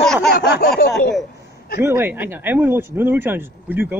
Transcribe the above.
No! Wait, I everyone watching. Doing the root challenges. We do go.